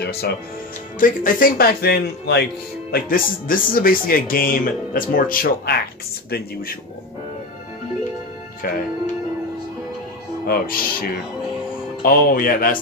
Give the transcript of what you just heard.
So I think back then, like this is basically a game that's more chillax than usual. Okay. Oh shoot. Oh yeah, that's